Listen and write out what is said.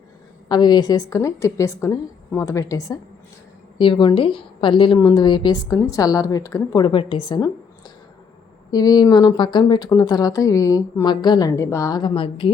అవి వేసేసుకుని తిప్పేసుకుని మూత పెట్టేసా. ఇవిగోండి పల్లీలు ముందు వేపేసుకుని చల్లారి పెట్టుకుని పొడి పెట్టేసాను. ఇవి మనం పక్కన పెట్టుకున్న తర్వాత ఇవి మగ్గాలండి, బాగా మగ్గి.